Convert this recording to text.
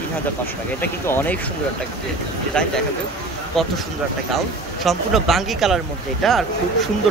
3500 টাকা। এটা কিন্তু অনেক সুন্দর একটা ডিজাইন, দেখাবো কত সুন্দর একটা গাউন, সম্পূর্ণ বাঙ্গি কালারের মধ্যে এটা, আর খুব সুন্দর।